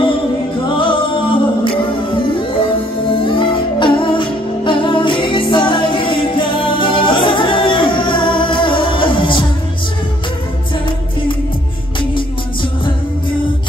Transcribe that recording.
이 사랑일까? 달빛 이리 와서 안겨.